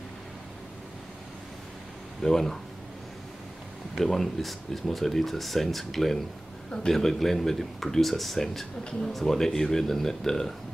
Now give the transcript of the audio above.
That one. That one is most likely the scent gland. They have a gland where they produce a scent. It's about that area, the.